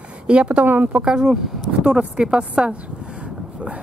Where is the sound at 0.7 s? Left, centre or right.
Right.